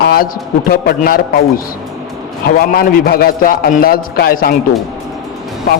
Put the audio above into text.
आज कुठं पडणार पाऊस? हवामान विभागाचा अंदाज काय सांगतो?